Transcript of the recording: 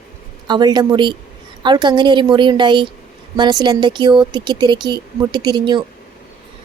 അവളുടെ മുറി. അവൾക്കങ്ങനെ ഒരു മുറിയുണ്ടായി. മനസ്സിലെന്തൊക്കെയോ തിക്കിത്തിരക്കി മുട്ടിത്തിരിഞ്ഞു.